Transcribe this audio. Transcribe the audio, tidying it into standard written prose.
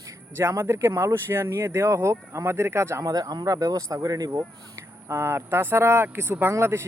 যে আমাদেরকে মালয়েশিয়া নিয়ে দেওয়া হোক, আমাদের কাজ আমরা ব্যবস্থা করে নিব। আর তাছাড়া কিছু বাংলাদেশি।